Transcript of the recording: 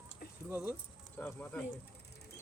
చూడు బాబు. మాట్లాడు.